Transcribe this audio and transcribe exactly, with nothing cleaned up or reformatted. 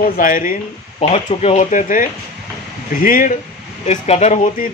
ज़ायरीन पहुंच चुके होते थे। भीड़ इस कदर होती।